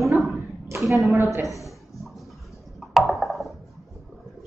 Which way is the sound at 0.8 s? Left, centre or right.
Centre.